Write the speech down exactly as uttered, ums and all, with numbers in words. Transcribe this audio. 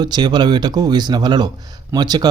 చేపల వేటకు వేసిన వలలో మత్స్యకారులు.